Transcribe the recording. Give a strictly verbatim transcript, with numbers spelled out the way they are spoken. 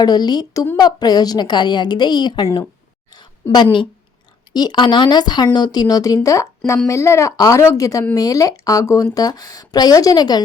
ತುಂಬ ಪ್ರಯೋಜನಕಾರಿಯಾಗಿದೆ ಈ ಹಣ್ಣು. ಬನ್ನಿ, ಈ ಅನಾನಸ್ ಹಣ್ಣು ತಿನ್ನೋದ್ರಿಂದ ನಮ್ಮೆಲ್ಲರ ಆರೋಗ್ಯದ ಮೇಲೆ ಆಗುವಂಥ ಪ್ರಯೋಜನಗಳನ್ನ.